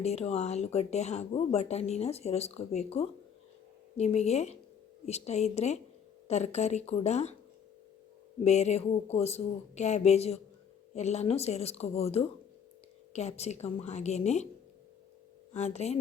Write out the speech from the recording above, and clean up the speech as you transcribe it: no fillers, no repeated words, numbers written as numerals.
ಮಾಡಿರೋ ಆಲೂಗಡ್ಡೆ ಹಾಗೂ ಬಟಾಣಿನ ಸೇರಿಸ್ಕೋಬೇಕು. ನಿಮಗೆ ಇಷ್ಟ ಇದ್ದರೆ ತರಕಾರಿ ಕೂಡ ಬೇರೆ ಹೂಕೋಸು, ಕ್ಯಾಬೇಜು ಎಲ್ಲನೂ ಸೇರಿಸ್ಕೋಬೋದು, ಕ್ಯಾಪ್ಸಿಕಮ್ ಹಾಗೇ. ಆದರೆ.